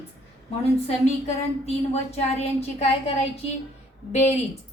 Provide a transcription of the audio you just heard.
म्हणून समीकरण 3 व 4 यांची काय करायची? बेरीज.